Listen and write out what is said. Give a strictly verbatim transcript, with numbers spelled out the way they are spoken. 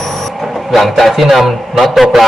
หลังจากที่นำน็อตตัวกลาง